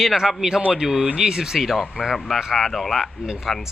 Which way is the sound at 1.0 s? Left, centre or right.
Right.